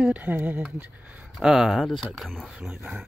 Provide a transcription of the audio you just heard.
Good hand. Ah, how does that come off like that?